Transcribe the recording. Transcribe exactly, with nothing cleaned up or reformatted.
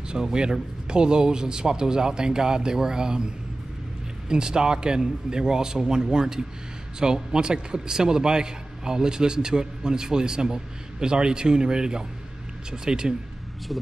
So we had to pull those and swap those out. Thank God they were um, in stock and they were also under warranty. So once I put assemble the bike, I'll let you listen to it when it's fully assembled. But it's already tuned and ready to go. So stay tuned. So the